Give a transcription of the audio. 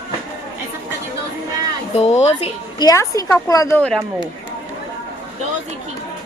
Essa fica de R$ 12. 12. E é assim, calculadora, amor? 12 e 15.